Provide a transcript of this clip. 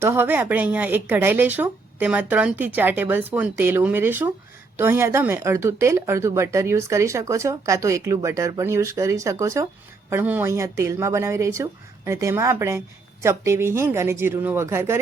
તો હવે આપણે અહીંયા એક કઢાઈ લઈશું, તેમાં 3થી 4 ટેબલ સ્પૂન તેલ ઉમેરીશું. તો અહીંયા તમે અડધું તેલ, અડધું બટર યુઝ કરી શકો છો, કાં તો એકલું બટર પણ યુઝ કરી શકો છો, પણ હું અહીંયા તેલમાં બનાવી રહી છું. અને તેમાં આપણે ચપટી હિંગ અને જીરુંનો વઘાર કરી.